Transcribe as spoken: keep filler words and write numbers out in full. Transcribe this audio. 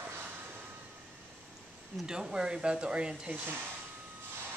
And don't worry about the orientation.